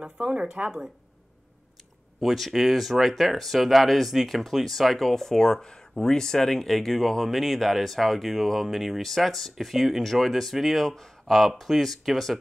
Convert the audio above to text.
A phone or tablet. Which is right there. So that is the complete cycle for resetting a Google Home Mini. That is how a Google Home Mini resets. If you enjoyed this video, please give us a